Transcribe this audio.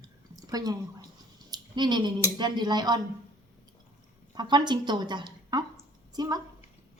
พ่อใหญ่ นี่นี่นี่นี่แดนดีไลออน ผักฟันสิงโตจ้ะ เอ้าซิมะ